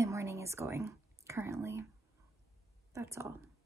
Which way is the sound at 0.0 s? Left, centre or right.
Centre.